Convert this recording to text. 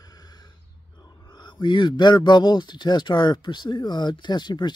We use Better Bubble to test our testing procedure.